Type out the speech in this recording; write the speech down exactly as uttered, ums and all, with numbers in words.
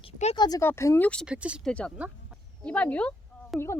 깃발까지가 백육십, 백칠십 되지 않나? 이발유? 이건.